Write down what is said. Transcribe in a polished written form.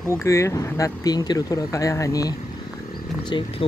목요일 낮 비행기로 돌아가야 하니 이제 겨우.